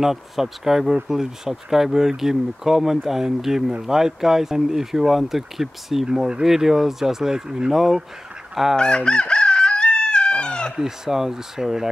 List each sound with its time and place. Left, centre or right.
0.0 s speech: centre
8.7 s chicken: centre
10.8 s speech: centre